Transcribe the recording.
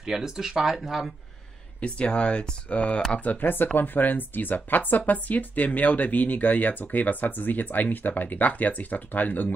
Realistisch verhalten haben, ist ja halt ab der Pressekonferenz dieser Patzer passiert, der mehr oder weniger jetzt, okay, was hat sie sich jetzt eigentlich dabei gedacht? Der hat sich da total in irgendwas